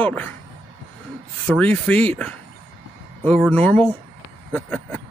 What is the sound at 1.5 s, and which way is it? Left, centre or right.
Speech, centre.